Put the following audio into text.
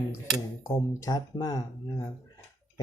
เสียงคมชัดมากนะครับ